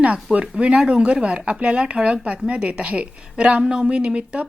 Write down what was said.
नागपूर, वीणा डोंगरवार आपल्याला ठळक बातम्या देत आहे. रामनवमी निमित्त.